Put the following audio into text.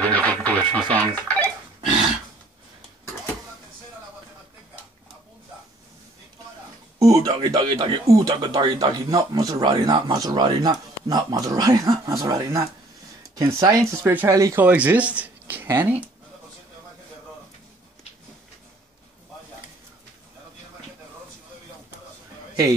Original songs. Ooh, doggy, doggy, doggy, ooh, doggy, doggy, doggy, not Maserati, not Maserati, not Maserati, not Maserati, not. Can science and spirituality coexist? Can it? Hey.